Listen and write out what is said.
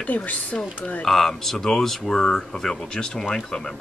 They were so good. So those were available just to Wine Club members.